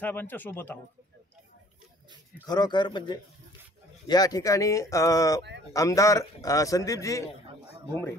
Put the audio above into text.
साहेबांच्या सोबत आहोत. खरोखर म्हणजे या ठिकाणी आमदार संदीपजी भुमरे.